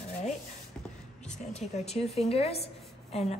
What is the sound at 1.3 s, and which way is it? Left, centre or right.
A woman's voice, left.